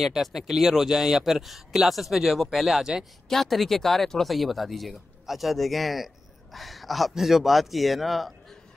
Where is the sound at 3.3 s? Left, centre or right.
Centre.